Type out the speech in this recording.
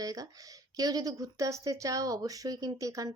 জায়গা। কেউ যদি ঘুরতে আসতে চাও অবশ্যই কিন্তু এখান।